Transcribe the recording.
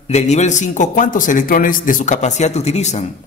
Del nivel 5, ¿cuántos electrones de su capacidad utilizan?